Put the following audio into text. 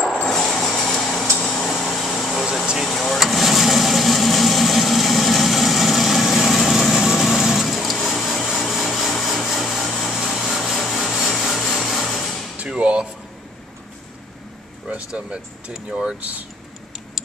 Those at 10 yards. Two off. The rest of them at 10 yards.